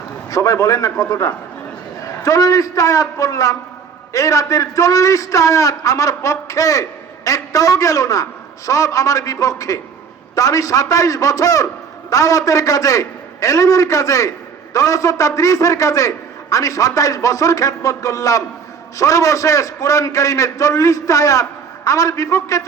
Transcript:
সবাই বলেন না কতটা? 40টা আয়াত পড়লাম। এই রাতের 40টা আয়াত আমার পক্ষে একটাও গেল না, সব আমার বিপক্ষে। তা আমি 27 বছর দাওয়াতের কাজে, এলেমের কাজে, দরস ও তাদরিসের কাজে আমি 27 বছর খেদমত করলাম। সর্বশেষ কোরআন কারীমের 40টা আয়াত আমার বিপক্ষে।